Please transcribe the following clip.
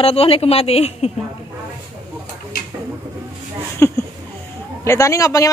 Orang tuane kemati. Lek tani ngopenge.